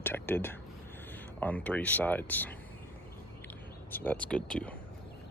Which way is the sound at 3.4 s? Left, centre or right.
Centre.